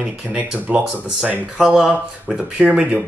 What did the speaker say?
Many connected blocks of the same color. With the pyramid, you're